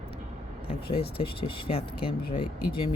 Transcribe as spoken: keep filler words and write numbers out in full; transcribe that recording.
Także jesteście świadkiem, że idzie mi.